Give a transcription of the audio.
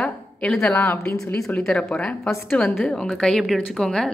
எழுதலாம் அப்படின்னு சொல்லித்தர போகிறேன். ஃபஸ்ட்டு வந்து உங்கள் கையை எப்படி வச்சுக்கோங்க.